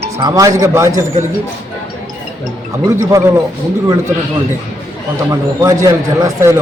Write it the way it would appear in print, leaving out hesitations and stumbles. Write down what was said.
సామాజిక బాధ్యత కలిగి అభివృద్ధి పదంలో ముందుకు వెళుతున్నటువంటి కొంతమంది ఉపాధ్యాయులు జిల్లా స్థాయిలో.